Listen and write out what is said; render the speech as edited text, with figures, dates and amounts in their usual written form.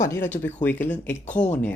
ก่อนที่เราจะไปคุยกันเรื่อง Echo เนี่ย